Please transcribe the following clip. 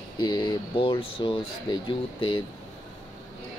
Bolsos de yute.